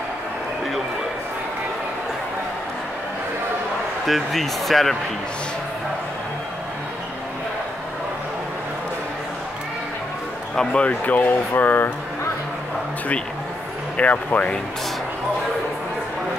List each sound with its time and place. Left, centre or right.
4.0 s speech: centre
10.5 s speech: centre
10.8 s speech: left
13.9 s speech: left